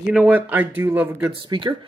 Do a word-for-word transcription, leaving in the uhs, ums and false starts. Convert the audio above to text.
You know what? I do love a good speaker.